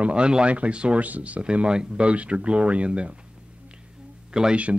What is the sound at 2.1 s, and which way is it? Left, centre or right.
Speech, right.